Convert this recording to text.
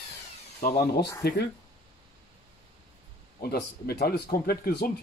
Da waren Rostpickel. Und das Metall ist komplett gesund.